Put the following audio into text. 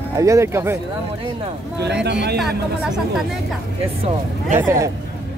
Ahí viene el café. Ciudad Morena. Yolanda Maya, como la Santaneca. Eso. Gracias.